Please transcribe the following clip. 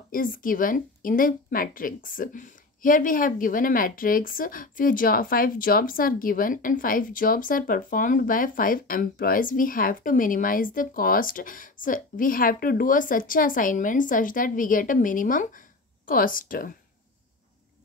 Is given in the matrix. Here we have given a matrix. 5 jobs are given and 5 jobs are performed by 5 employees. We have to minimize the cost. So we have to do a such assignment such that we get a minimum cost.